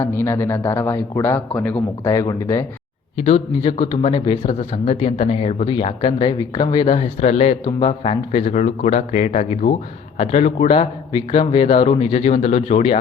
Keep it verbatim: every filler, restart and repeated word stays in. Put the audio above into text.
ನೀನಾದೇನ ಧಾರಾವಾಹಿ ಕೂಡ ಕೊನೆಗೂ ಮುಕ್ತಾಯಗೊಂಡಿದೆ. ಇದು ನಿಜಕ್ಕೂ ತುಂಬಾ ಬೇಸರದ ಸಂಗತಿ ಅಂತಲೇ ಹೇಳ್ಬೋದು. ಯಾಕಂದರೆ ವಿಕ್ರಮ್ ವೇದ ಹೆಸರಲ್ಲೇ ತುಂಬ ಫ್ಯಾನ್ ಪೇಜ್ಗಳು ಕೂಡ ಕ್ರಿಯೇಟ್ ಆಗಿದ್ವು. ಅದರಲ್ಲೂ ಕೂಡ ವಿಕ್ರಮ್ ವೇದ ಅವರು ನಿಜ ಜೀವನದಲ್ಲೂ ಜೋಡಿ.